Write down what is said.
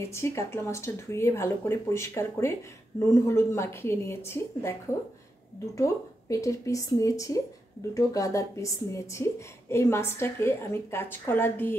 নিয়েছি। কাতলা মাছটা ধুয়ে ভালো করে পরিষ্কার করে নুন হলুদ মাখিয়ে নিয়েছি। দেখো, দুটো পেটের পিস নিয়েছি, দুটো গাদার পিস নিয়েছি। এই মাছটাকে আমি কাঁচকলা দিয়ে।